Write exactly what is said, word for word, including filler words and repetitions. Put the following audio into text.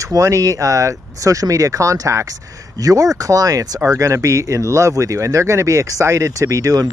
twenty uh, social media contacts, your clients are gonna be in love with you and they're gonna be excited to be doing